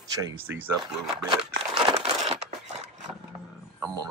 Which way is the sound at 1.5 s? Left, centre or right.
Centre.